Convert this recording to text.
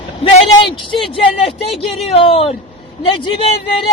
Veren kişi cennete giriyor. Necip'e veren.